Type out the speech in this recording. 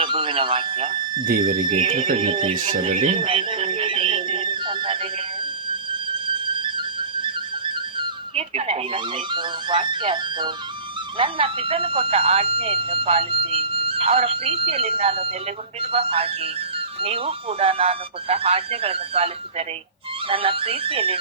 ಪ್ರಭುವಿನ ವಾಕ್ಯ. ದೇವರಿಗೆ ಕೃತಜ್ಞತೆ ಸಲ್ಲಲಿ. ಕೀರ್ತನೆ 55 ವಾಕ್ಯ 10. ನನ್ನ ಪಿತನು ಕೊಟ್ಟ ಆಜ್ಞೆಯನ್ನು ಪಾಲಿಸಿ ಅವರ ಪ್ರೀತಿಯಲ್ಲಿ ನಾನು ನೆಲೆಗೊಂಡಿರುವ ಹಾಗೆ ನೀವು ಕೂಡ ನಾನು ಕೊಟ್ಟ ಆಜ್ಞೆಗಳನ್ನು ಪಾಲಿಸಿದರೆ ನನ್ನ ಪ್ರೀತಿಯಲ್ಲಿ.